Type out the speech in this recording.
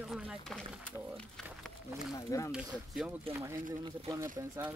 Yo me la creí toda. Es una gran decepción porque imagínense, uno se pone a pensar.